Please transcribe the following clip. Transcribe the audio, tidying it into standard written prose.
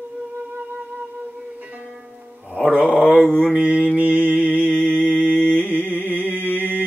荒海に。